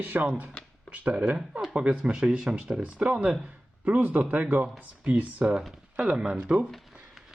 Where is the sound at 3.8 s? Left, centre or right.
Right.